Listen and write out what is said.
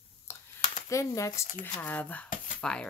Then next you have Fire.